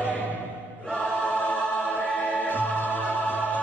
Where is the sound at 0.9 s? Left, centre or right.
Left.